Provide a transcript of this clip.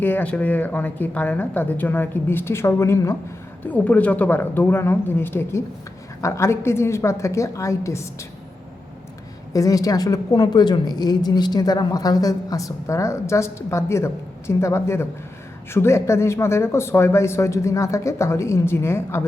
আসলে অনেকেই পারে না, তাদের জন্য আর কি 20টি সর্বনিম্ন। তো উপরে যত বাড়াও দৌড়ানো জিনিসটা কি। আর আরেকটি জিনিস বাদ থাকে, I test. এই জিনিসটি আসলে কোনো প্রয়োজন নেই, এই জিনিসটি নিয়ে তারা মাথা ব্যথা আসো, তারা জাস্ট বাদ দিয়ে দাও, চিন্তা বাদ দিয়ে দাও। শুধু একটা জিনিস মাথায় রাখো, 6/6 যদি না থাকে তাহলে ইঞ্জিনে আবেদন।